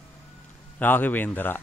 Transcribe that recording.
Raghavendra.